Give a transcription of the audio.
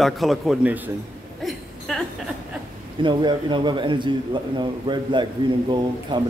Our color coordination. You know, we have an energy, you know, red, black, green, and gold combination.